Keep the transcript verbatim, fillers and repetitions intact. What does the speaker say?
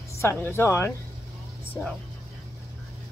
As time goes on. So.